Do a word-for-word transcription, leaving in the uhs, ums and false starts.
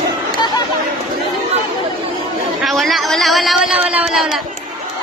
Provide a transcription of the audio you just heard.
Ah, wala, wala, wala, wala, wala, wala, wala.